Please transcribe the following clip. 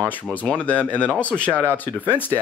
Monstrum was one of them. And then also shout out to Defense Dad.